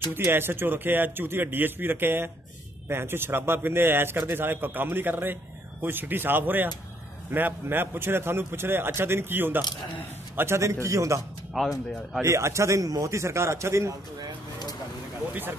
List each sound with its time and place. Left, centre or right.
0.1 s a man's voice: right
11.6 s speech: centre
12.2 s a man's voice: right